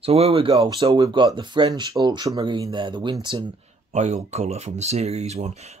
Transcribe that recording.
So here we go. So we've got the French ultramarine there, the Winton oil colour from the Series 1.